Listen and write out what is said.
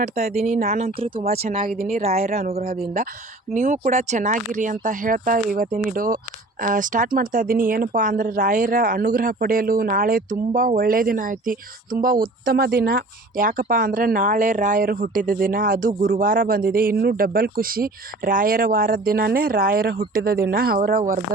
ಮಾಡ್ತಾ ಇದ್ದೀನಿ. ನಾನಂತೂ ತುಂಬ ಚೆನ್ನಾಗಿದ್ದೀನಿ ರಾಯರ ಅನುಗ್ರಹದಿಂದ. ನೀವು ಕೂಡ ಚೆನ್ನಾಗಿರಿ ಅಂತ ಹೇಳ್ತಾ ಇವತ್ತಿನ ವಿಡಿಯೋ ಸ್ಟಾರ್ಟ್ ಮಾಡ್ತಾ ಇದ್ದೀನಿ. ಏನಪ್ಪ ಅಂದರೆ ರಾಯರ ಅನುಗ್ರಹ ಪಡೆಯಲು ನಾಳೆ ತುಂಬ ಒಳ್ಳೆಯ ದಿನ ಐತಿ, ತುಂಬ ಉತ್ತಮ ದಿನ. ಯಾಕಪ್ಪ ಅಂದರೆ ನಾಳೆ ರಾಯರು ಹುಟ್ಟಿದ ದಿನ, ಅದು ಗುರುವಾರ ಬಂದಿದೆ. ಇನ್ನೂ ಡಬಲ್ ಖುಷಿ, ರಾಯರ ವಾರದ ದಿನವೇ ರಾಯರ ಹುಟ್ಟಿದ ದಿನ, ಅವರ.